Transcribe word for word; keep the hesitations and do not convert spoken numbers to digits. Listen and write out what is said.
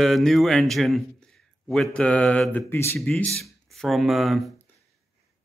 The new engine with the, the P C Bs from uh,